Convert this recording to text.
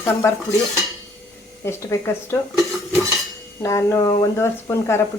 ಸಾಂಬಾರು ಪುಡಿ ಎಷ್ಟು ಬೇಕಷ್ಟು. ನಾನು 1.5 ಸ್ಪೂನ್ ಖಾರ ಪುಡಿ.